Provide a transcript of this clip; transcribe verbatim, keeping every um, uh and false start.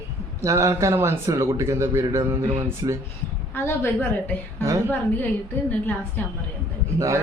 ഞാൻ എനിക്കങ്ങനെ മനസ്സിലുണ്ടോ കുട്ടിക്ക് എന്താ പേരിടുക എന്തെങ്കിലും മനസ്സിൽ? അത് അവര് പറയട്ടെ. അവര് പറഞ്ഞു കഴിഞ്ഞിട്ട് എന്നിട്ട് ലാസ്റ്റ് ഞാൻ പറയാം എന്താ.